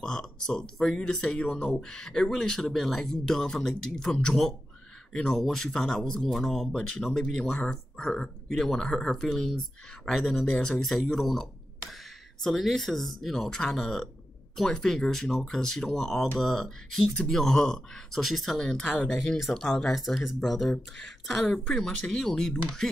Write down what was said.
With her. So for you to say you don't know, it really should have been like you done from jump, you know, once you found out what's going on. But you know, maybe you didn't want you didn't want to hurt her feelings right then and there. So you say you don't know. So Lenice is, you know, trying to point fingers, you know, because she don't want all the heat to be on her. So she's telling Tyler that he needs to apologize to his brother. Tyler pretty much said he don't need to do shit.